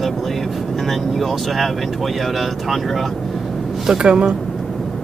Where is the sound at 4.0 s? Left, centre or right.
Right.